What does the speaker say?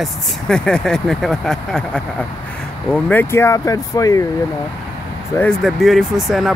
We'll make it happen for you, you know. So it's the beautiful Center.